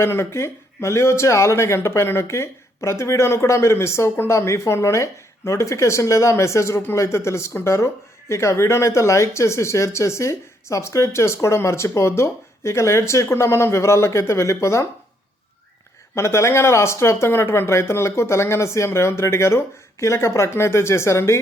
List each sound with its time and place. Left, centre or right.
0.0 s speech: left
16.1 s speech: left